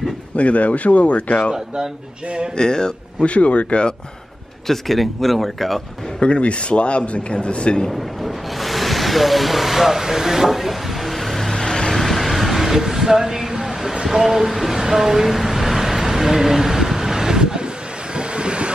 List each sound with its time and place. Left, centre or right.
0.4 s speech: left
2.5 s speech: left
3.3 s speech: left
4.6 s speech: centre
6.2 s a man's voice: left
7.9 s vehicle: centre
11.5 s vehicle: left
12.0 s vehicle: centre
14.0 s a sound: centre
18.1 s train: right